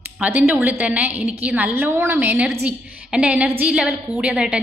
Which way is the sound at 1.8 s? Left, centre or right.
Right.